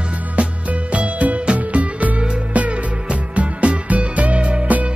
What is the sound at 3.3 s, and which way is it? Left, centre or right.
Music, right.